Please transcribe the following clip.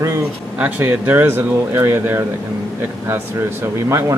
Through. Actually, there is a little area there that it can pass through, so we might want